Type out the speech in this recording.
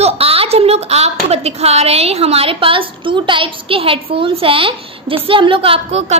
तो आज हम लोग आपको दिखा रहे हैं, हमारे पास 2 टाइप्स के हेडफोन्स हैं जिससे हम लोग आपको।